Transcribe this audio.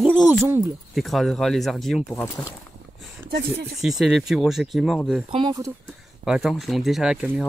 Gros ongles. T'écraseras les ardillons pour après. Tiens, tiens, tiens. Si c'est les petits brochets qui mordent. Prends-moi en photo. Attends, je monte déjà la caméra.